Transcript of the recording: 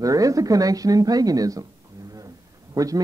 There is a connection in paganism, which means